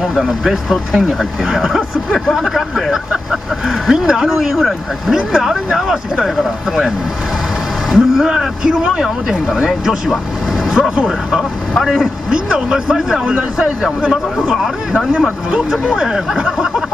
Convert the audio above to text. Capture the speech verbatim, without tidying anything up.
ホルダーのベストじゅうに入ってんねや。それはあかんで。みんなきゅういぐらいに入ってる。みんなあれに合わせてきたんやから。そうやねん。まあ着るもんや思てへんからね、女子は。そりゃそうや。あれみんな同じサイズや。みんな同じサイズや思てへんから。松本君あれなんで松本君太っちょぽんやんか。